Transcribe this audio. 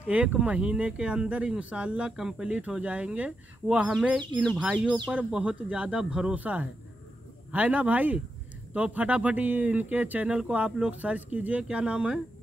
एक महीने के अंदर इंशाअल्लाह कंप्लीट हो जाएंगे। वो हमें इन भाइयों पर बहुत ज़्यादा भरोसा है, है ना भाई? तो फटाफट इनके चैनल को आप लोग सर्च कीजिए। क्या नाम है?